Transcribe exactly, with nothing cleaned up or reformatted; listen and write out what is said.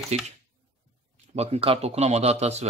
Çektik. Bakın, kart okunamadı hatası.